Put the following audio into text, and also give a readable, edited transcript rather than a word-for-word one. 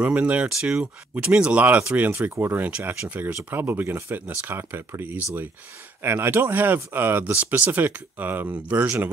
Room in there too, which means a lot of 3 3/4 inch action figures are probably going to fit in this cockpit pretty easily. And I don't have the specific version of